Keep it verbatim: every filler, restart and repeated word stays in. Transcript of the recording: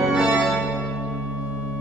(no speech)